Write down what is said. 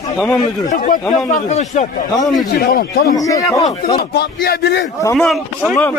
Tamam müdürüm. Tamam müdürüm. Arkadaşlar. Tamam müdürüm. Tamam. Tamam. Patlayabilir. Tamam. Tamam.